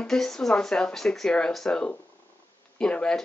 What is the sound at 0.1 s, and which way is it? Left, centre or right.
Speech, centre.